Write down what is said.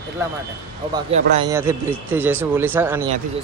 એટલા માટે. હવે બાકી આપણે અહીંયાથી બ્રિજથી જઈશું ઓલી સાઈડ અને અહીંયાથી જઈશું.